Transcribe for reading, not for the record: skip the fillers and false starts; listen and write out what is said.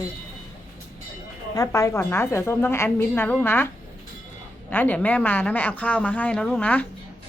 แม่ไปก่อนนะ เสือส้มต้อง admit นะลูกนะ นะเดี๋ยวแม่มานะแม่เอาข้าวมาให้นะลูกนะ